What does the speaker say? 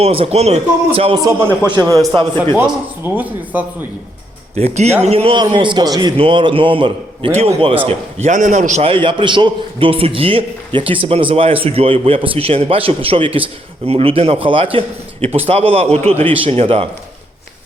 Закону ця особа не хоче ставити підпис? Закон судоустрій та статус суддів. Я Які мені норму виконую свої скажіть, номер. Які обов'язки? маєте право. Я не нарушаю, я прийшов до судді, який себе називає суддєю, бо я посвідчення не бачив, прийшов якась людина в халаті і поставила отут рішення. Да.